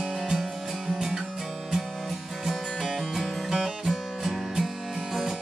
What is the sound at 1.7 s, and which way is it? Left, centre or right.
Music, centre.